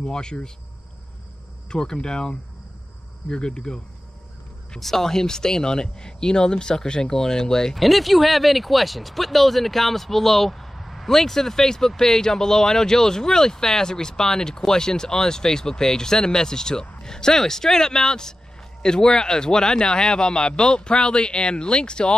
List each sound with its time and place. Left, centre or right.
0.0 s speech: centre
1.7 s speech: centre
4.7 s speech: centre
7.7 s speech: centre; by 22.1 s left